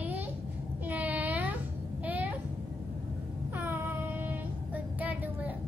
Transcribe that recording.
Now.